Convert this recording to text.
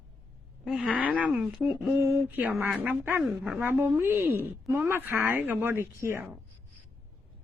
ไปหานำผู้หมู่เคี้ยวหมากนำกัน ผัดว่าบ่มี บ่มาขายก็บ่ได้เคี้ยว